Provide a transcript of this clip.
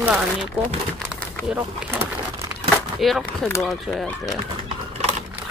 거 아니고 이렇게 놓아줘야 돼요.